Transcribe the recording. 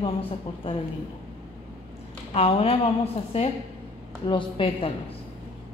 Vamos a cortar el hilo. Ahora vamos a hacer los pétalos.